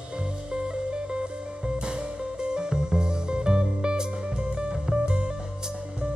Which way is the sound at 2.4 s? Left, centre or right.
Right.